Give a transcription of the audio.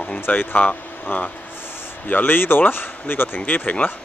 控制塔啊。然後呢度啦，呢個停機坪啦。